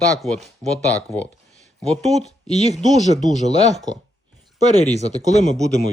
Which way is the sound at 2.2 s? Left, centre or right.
Left.